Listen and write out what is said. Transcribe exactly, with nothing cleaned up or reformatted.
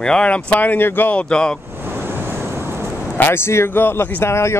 All right, I'm finding your gold, dog. I see your gold. Look, he's not out.